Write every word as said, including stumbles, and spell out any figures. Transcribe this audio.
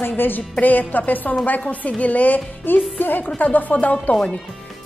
Em vez de preto, a pessoa não vai conseguir ler. E se o recrutador for daltônico?